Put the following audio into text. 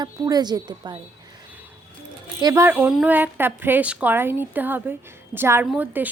পুড়ে যেতে পারে। এবার অন্য একটা ফ্রেশ কড়াই নিতে হবে, যার মধ্যে।